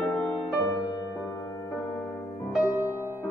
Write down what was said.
(no speech)